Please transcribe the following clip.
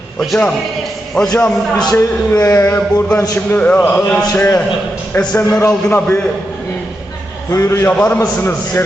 Hocam bir şey buradan şimdi Esenler Halkı'na bir duyuru yapar mısınız?